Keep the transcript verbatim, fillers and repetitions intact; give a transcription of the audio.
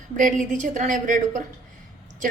Bread લીધી છે, ત્રણેય બ્રેડ ઉપર.